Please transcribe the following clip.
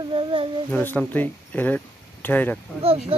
নুর ইসলাম, তুই এরে ঠেয়াই রাখ।